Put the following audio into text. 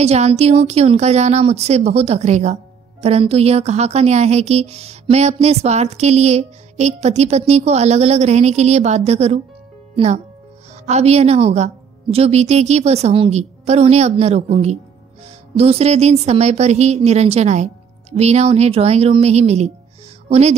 जानती हूँ कि उनका जाना मुझसे बहुत अखरेगा, परंतु यह कहाँ का न्याय है कि मैं अपने स्वार्थ के लिए एक पति पत्नी को अलग अलग रहने के लिए बाध्य करूँ? न, अब यह न होगा। जो बीतेगी वह सहूंगी, पर उन्हें अब न रोकूंगी। दूसरे दिन समय पर ही निरंजन आए। वीणा उन्हें ड्राइंग रूम में ही मिली। उन्हें।